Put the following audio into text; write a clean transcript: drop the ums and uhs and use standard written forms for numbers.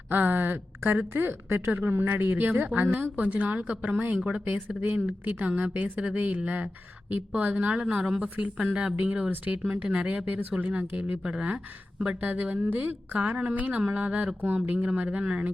கருத்து பெற்றோர்கள் முன்னாடி இருக்குது. என் பொண்ணு கொஞ்ச நாளுக்கு அப்புறமா என் கூட பேசுகிறதே நிறுத்திட்டாங்க, பேசுகிறதே இல்லை, இப்போ அதனால நான் ரொம்ப ஃபீல் பண்ணுறேன் அப்படிங்கிற ஒரு ஸ்டேட்மெண்ட்டு நிறையா பேர் சொல்லி நான் கேள்விப்படுறேன். பட் அது வந்து காரணமே நம்மளாக தான் இருக்கும் அப்படிங்கிற மாதிரி தான் நான் நினைக்கிறேன்.